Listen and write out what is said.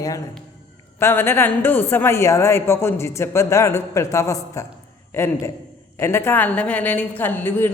അപ്പം അവനെ 2 ദിവസം വയ്യാതായപ്പോൾ കൊഞ്ചിച്ചപ്പോൾ ഇതാണ് ഇപ്പോഴത്തെ അവസ്ഥ. എന്റെ കാലിന്റെ മേലെയാണെങ്കിൽ കല്ല് വീണ്.